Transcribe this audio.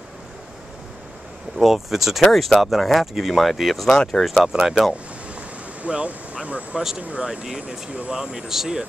Well, if it's a Terry stop, then I have to give you my ID. If it's not a Terry stop, then I don't. Well, I'm requesting your ID, and if you allow me to see it,